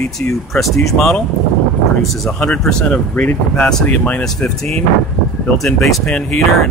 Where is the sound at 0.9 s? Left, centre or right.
Centre.